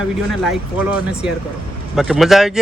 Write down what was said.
વિડીયોને like, follow અને share કરો. બાકી મજા આવી ગઈ.